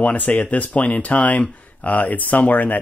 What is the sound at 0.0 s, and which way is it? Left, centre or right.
Speech, left.